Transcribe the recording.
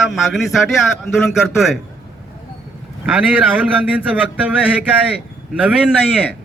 मागणीसाठी आंदोलन करतोय. आणि राहुल गांधींचं वक्तव्य हे काय नवीन नाही आहे.